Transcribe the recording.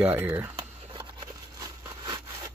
Got here.